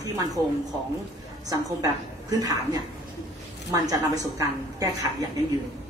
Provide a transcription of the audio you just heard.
ที่มั่นคงของสังคมแบบพื้นฐานเนี่ย มันจะนำไปสู่การแก้ไขอย่างยั่งยืน